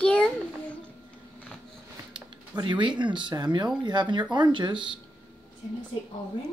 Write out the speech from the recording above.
What are you eating, Samuel? You having your oranges? Samuel say orange.